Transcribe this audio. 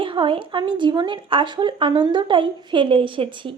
হয় আমি জীবনের আসল আনন্দটাই ফেলে এসেছি।